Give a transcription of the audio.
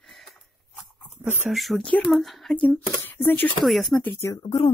Посажу герман один. Значит, что я, смотрите, грунт.